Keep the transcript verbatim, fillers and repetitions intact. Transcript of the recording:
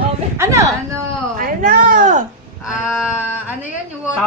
Ano? Ano? Ano? Ah, ano yun? Yung water.